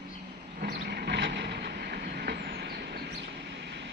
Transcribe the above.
(no speech)